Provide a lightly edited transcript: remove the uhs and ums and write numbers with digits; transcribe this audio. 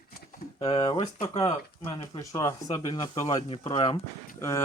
Ось така в мене прийшла сабельна пила Дніпро М.